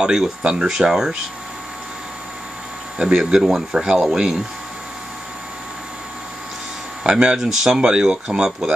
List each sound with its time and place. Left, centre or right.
0.0 s speech: centre
3.0 s speech: centre
7.0 s speech: centre
7.3 s speech: centre